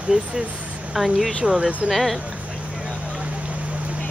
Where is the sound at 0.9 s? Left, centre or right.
Centre.